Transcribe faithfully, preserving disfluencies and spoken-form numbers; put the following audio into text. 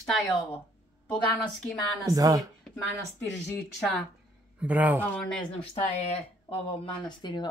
Šta je ovo? Poganoski manastir, Da. Manastir Žiča. Bravo. Ovo ne znam šta je ovo manastir.